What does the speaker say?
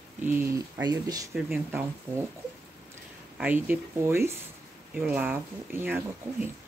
E aí eu deixo ferventar um pouco. Aí depois eu lavo em água corrente.